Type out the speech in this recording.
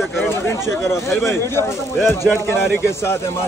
Print check करो खैर भाई, यार जेट किनारे के साथ है।